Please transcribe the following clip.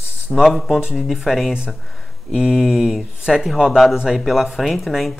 9 pontos de diferença e 7 rodadas aí pela frente, né?